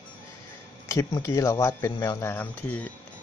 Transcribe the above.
คลิปเมื่อกี้เราวาดเป็นแมวน้ำที่